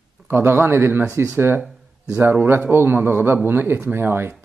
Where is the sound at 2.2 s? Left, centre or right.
Right.